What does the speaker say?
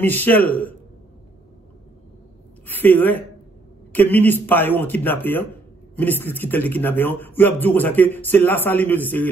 Michel Ferret, que ministre pa yo kidnappé, ministre qui tel kidnappé, ou a dit comme ça que c'est la Saline.